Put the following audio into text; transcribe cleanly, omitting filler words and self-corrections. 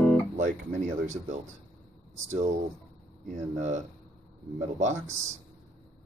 like many others have built, still in a metal box.